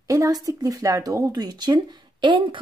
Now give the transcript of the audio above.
Elastik liflerde olduğu için en